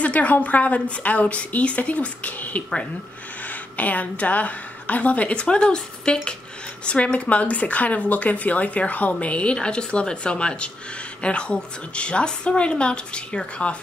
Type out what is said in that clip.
Their home province out east. I think it was Cape Breton. And I love it. It's one of those thick ceramic mugs that kind of look and feel like they're homemade. I just love it so much. And it holds just the right amount of tea or coffee.